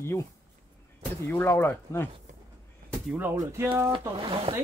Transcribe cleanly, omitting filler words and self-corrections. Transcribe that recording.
Yus, cov tim yus laus lawm, tim yus laus lawm thiab tau zoo dhau ntev.